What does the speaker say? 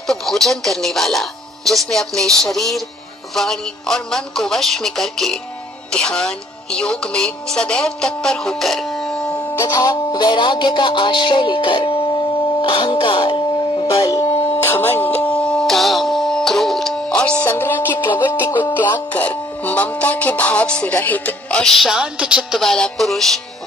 भोजन करने वाला, जिसने अपने शरीर, वाणी और मन को वश में करके ध्यान योग में सदैव तत्पर होकर तथा वैराग्य का आश्रय लेकर अहंकार, बल, घमंड, काम, क्रोध और संग्रह की प्रवृत्ति को त्याग कर ममता के भाव से रहित और शांत चित्त वाला पुरुष।